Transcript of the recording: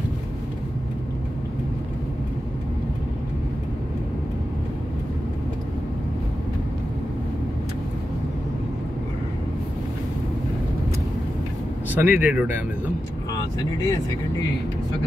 Sunny day dam is. हाँ, sunny day है, second day इस वक्त।